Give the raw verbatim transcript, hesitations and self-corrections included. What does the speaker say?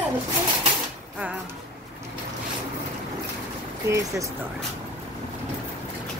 Ah. Here is the store.